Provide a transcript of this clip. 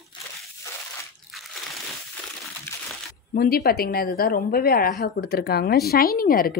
முந்தி பார்த்தீங்கன்னா இதுதான் ரொம்பவே அழகாக கொடுத்துருக்காங்க. ஷைனிங்காக இருக்குது.